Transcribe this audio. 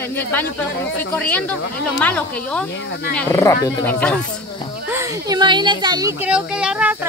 En el baño, pero como fui corriendo, es lo malo que yo me rápido te cansas. Imagínese ahí, creo que de arrastra.